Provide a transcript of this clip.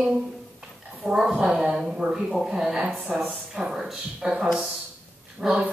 For a plan where people can access coverage, because really.